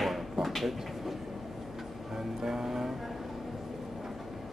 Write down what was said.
Corner pocket. And.